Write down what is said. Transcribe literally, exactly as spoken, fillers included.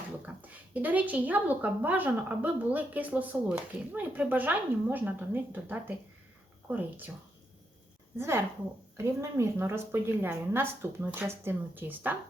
Яблука. І, до речі, яблука бажано, аби були кисло-солодкі. Ну і при бажанні можна до них додати корицю. Зверху рівномірно розподіляю наступну частину тіста.